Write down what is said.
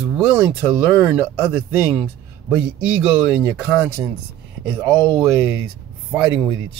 Willing to learn other things, but your ego and your conscience is always fighting with each